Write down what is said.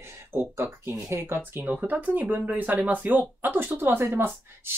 骨格筋、平滑筋の2つに分類されますよ。あと一つ忘れてます。